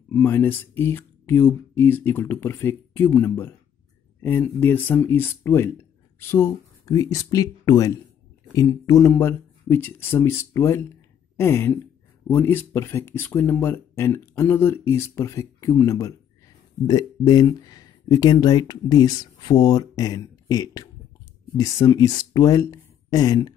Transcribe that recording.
minus a cube is equal to perfect cube number, and their sum is 12. So we split 12 in two number which sum is 12, and one is perfect square number and another is perfect cube number. Then we can write this 4 and 8. This sum is 12 and